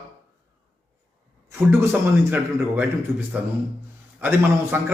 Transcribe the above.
ఫుడ్కు సంబంధించినటువంటి ఒక ఐటెం చూపిస్తాను. అది మనం సంక్రాంతి.